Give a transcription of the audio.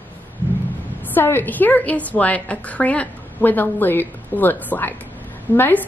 So here is what a crimp with a loop looks like. Most